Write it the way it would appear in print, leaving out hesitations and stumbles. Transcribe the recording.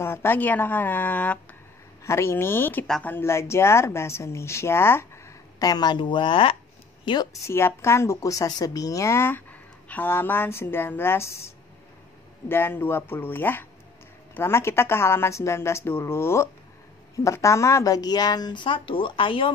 Selamat pagi anak-anak. Hari ini kita akan belajar bahasa Indonesia tema 2. Yuk siapkan buku Sasebinya halaman 19 dan 20 ya. Pertama kita ke halaman 19 dulu. Yang pertama bagian 1, ayo.